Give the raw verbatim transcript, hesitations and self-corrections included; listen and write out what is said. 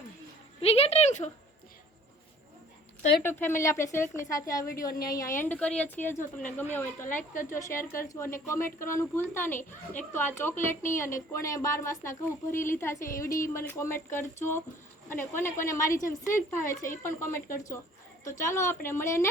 Cricket રમ છો? તો YouTube family, આપણે સિલ્કની સાથે આ વિડીયોને અહીંયા એન્ડ કરીએ છીએ. જો તમને ગમ્યો હોય તો લાઈક કરજો, શેર કરજો અને કોમેન્ટ કરવાનું ભૂલતા નહીં. એક તો આ ચોકલેટની અને કોણે બાર માસના ઘઉં ભરી લીધા છે એવડી મને કોમેન્ટ કરજો અને કોને કોને મારી જેમ સિલ્ક ભાવે છે એ પણ કોમેન્ટ કરજો. તો ચાલો, આપણે મળીએ.